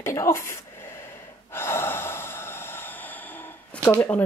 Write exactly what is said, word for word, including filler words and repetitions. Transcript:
Been off. I've got it on a